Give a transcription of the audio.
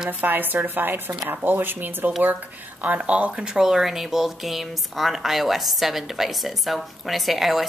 Gamify certified from Apple, which means it'll work on all controller-enabled games on iOS 7 devices. So when I say iOS